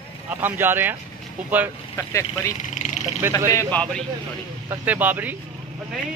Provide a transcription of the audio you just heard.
अब हम जा रहे हैं ऊपर तख्ते अकबरी, तख्ते बाबरी, सॉरी तख्ते बाबरी। नहीं।